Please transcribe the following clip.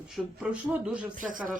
Що пройшло дуже все хорошо.